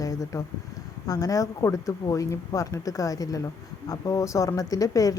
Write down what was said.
കേട്ടോ. അങ്ങനെ കൊടുത്തു പോയി. ഇനി പറഞ്ഞിട്ട് കാര്യമില്ലല്ലോ. അപ്പോൾ സ്വർണത്തിന്റെ പേരിൽ.